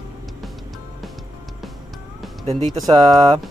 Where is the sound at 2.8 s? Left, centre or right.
Centre.